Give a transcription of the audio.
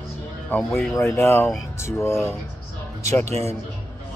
I'm waiting right now to check in.